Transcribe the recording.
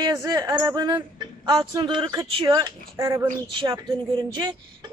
Beyazı arabanın altına doğru kaçıyor. Arabanın şey yaptığını görünce.